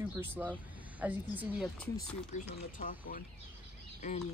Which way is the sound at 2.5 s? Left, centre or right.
Left.